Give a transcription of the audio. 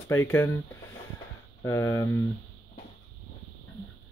Bacon.